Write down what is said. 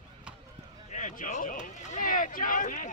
Yeah, Joe. Yeah, Joe.